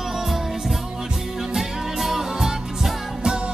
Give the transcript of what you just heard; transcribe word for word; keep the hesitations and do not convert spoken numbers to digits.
Boys, don't want you to marry no Arkansas boy.